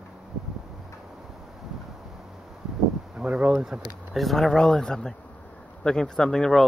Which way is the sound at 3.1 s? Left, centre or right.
Centre.